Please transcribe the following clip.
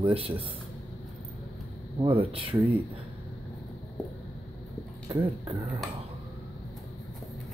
Delicious. What a treat. Good girl.